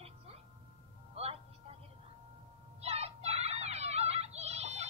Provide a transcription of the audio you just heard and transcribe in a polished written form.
らっしゃい。お相手してあげるわ。やったー。ラッキー。